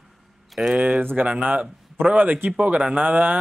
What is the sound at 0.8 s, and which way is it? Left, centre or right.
Speech, right.